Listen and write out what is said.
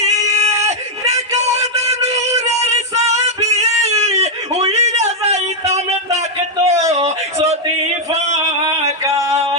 দেখা নূরের ছবি, উইড়া যাইতাম থাকতো যদি ফাঁকা।